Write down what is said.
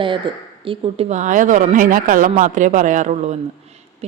ഈ കുട്ടി വായ തുറന്നു കഴിഞ്ഞാൽ കള്ളം മാത്രമേ പറയാറുള്ളൂ എന്ന്.